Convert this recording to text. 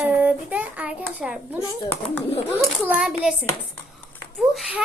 Bir de arkadaşlar bunu kullanabilirsiniz. Bu her